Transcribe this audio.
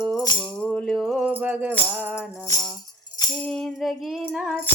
ભૂલ્યો ભગવાનમાં. જિંદગીના.